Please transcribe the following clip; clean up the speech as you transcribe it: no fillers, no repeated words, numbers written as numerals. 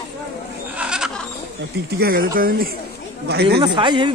টিকটিক হয়ে গেছে তো। এগুলো সাইজ।